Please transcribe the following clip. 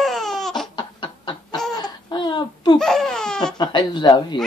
Ah, poop. I love you.